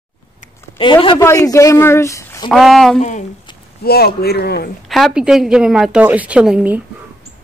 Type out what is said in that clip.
What's up, all you gamers? Vlog later on. Happy Thanksgiving. My throat is killing me.